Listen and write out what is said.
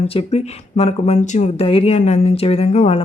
చెప్పి మనకు మంచి ధైర్యాన్ని అందించే విధంగా వాళ్ళ.